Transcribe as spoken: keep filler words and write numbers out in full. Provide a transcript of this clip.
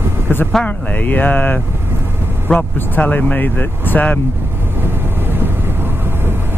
Because apparently uh, Rob was telling me that um,